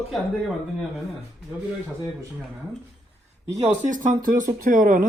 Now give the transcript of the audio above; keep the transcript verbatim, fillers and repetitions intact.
어떻게 안 되게 만드냐면은 여기를 자세히 보시면은 이게 Assistant 소프트웨어라는.